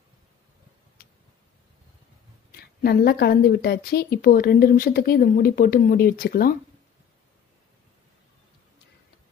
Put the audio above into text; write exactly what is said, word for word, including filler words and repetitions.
நல்லா கலந்து விட்டாச்சு. இப்போ ஒரு ரெண்டு நிமிஷத்துக்கு இதை மூடி போட்டு மூடி வச்சுக்கலாம்.